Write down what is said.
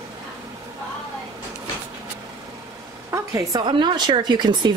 Okay, so I'm not sure if you can see